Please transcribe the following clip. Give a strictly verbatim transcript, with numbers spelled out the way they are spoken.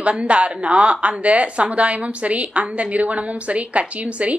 வந்தாருன்னா அந்த சமுதாயமும் சரி, அந்த நிறுவனமும் சரி, கட்சியும் சரி.